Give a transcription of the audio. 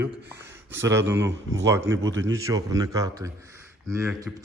Всередину в лак не буде нічого проникати, ніякі.